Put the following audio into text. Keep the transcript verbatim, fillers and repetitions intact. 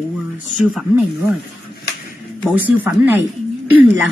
Siêu phẩm này nữa rồi. Bộ siêu phẩm này là.